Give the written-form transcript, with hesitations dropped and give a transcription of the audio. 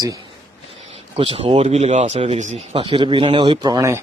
سی، کجھ ہور وی لگا سکدے سی، پر فیر وی ایہناں نے اوہی پرانے۔